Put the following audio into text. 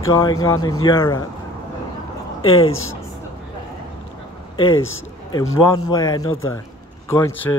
Going on in Europe is in one way or another going to